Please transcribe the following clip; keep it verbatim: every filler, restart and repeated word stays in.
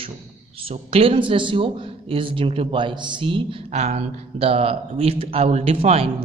So clearance ratio is denoted by C, and the if I will define.